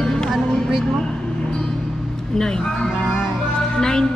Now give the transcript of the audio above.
Anong grade mo? 9. 9. 9.